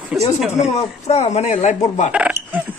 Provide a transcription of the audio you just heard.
बेयाव सावथुन नांगौबा फुरा माने लाइफ बरबाद।